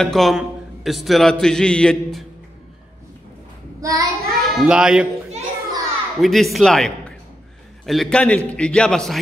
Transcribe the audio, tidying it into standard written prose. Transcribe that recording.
لكم استراتيجية like و dislike. اللي كان الإجابة صحيحة.